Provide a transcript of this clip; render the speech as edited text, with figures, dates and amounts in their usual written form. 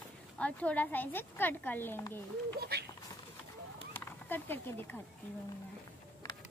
और थोड़ा सा इसे कट कर लेंगे। कट करके दिखाती हूँ मैं।